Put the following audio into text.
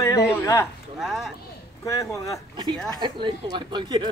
Lấy hoài bằng kia.